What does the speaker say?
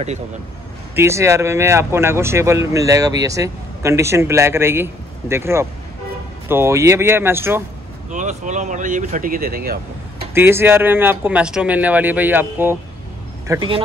30,000। 30,000 रुपये में आपको नेगोशिएबल मिल जाएगा भैया से। कंडीशन ब्लैक रहेगी, देख रहे हो आप। तो ये भैया मैस्ट्रो 2016 मॉडल, ये भी 30 की दे देंगे आपको। 30,000 रुपये में आपको मैस्ट्रो मिलने वाली है भाई आपको। 30 है ना?